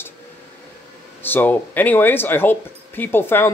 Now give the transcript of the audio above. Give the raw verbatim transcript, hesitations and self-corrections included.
So anyways, I hope people found